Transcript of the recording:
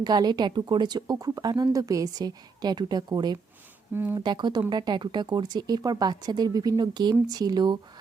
গালে ট্যাটু করেছে, ও খুব আনন্দ পেয়েছে ট্যাটুটা করে। দেখো তোমরা ট্যাটুটা করছে। এরপর বাচ্চাদের বিভিন্ন গেম ছিল।